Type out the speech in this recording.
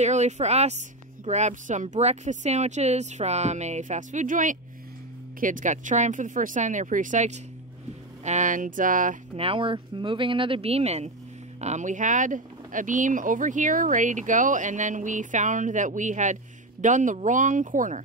Early for us, grabbed some breakfast sandwiches from a fast food joint. Kids got to try them for the first time. They were pretty psyched. And now we're moving another beam in. We had a beam over here ready to go, and then we found that we had done the wrong corner.